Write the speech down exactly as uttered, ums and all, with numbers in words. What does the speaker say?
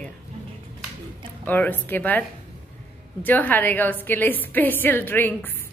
और उसके बाद जो हारेगा उसके लिए स्पेशल ड्रिंक्स।